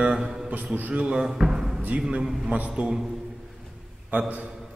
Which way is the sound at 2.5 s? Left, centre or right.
Right.